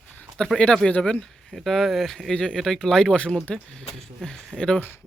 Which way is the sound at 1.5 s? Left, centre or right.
Centre.